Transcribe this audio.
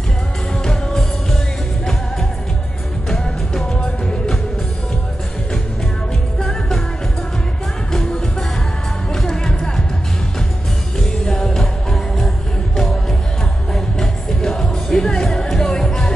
You guys have been going at